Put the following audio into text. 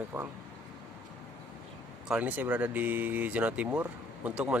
Kali ini saya berada di zona timur untuk